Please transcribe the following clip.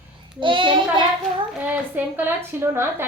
Same colour ছিল না, তাই।